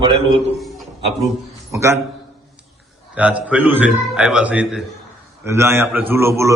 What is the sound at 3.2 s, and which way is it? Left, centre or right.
A man's voice, centre.